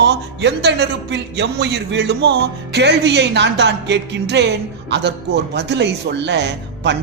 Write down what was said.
எந்த நெருப்பில் எம்முயிர் வீழுமோ? கேள்வியை நான் தான் கேட்கின்றேன், அதற்கோர் பதிலை சொல்ல.